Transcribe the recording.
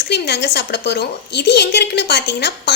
Ice cream தாங்க சாப்பிட போகிறோம். இது எங்கே இருக்குன்னு பார்த்தீங்கன்னா